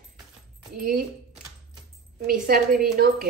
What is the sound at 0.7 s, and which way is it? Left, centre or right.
Speech, right.